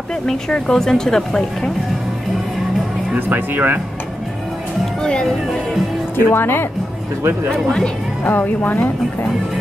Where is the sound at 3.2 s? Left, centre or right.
Right.